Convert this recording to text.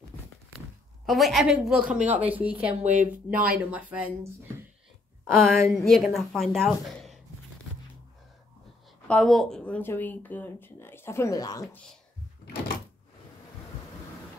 Probably epic vlog coming up this weekend with 9 of my friends. You're gonna find out. But what room do we go to next? I think the lounge.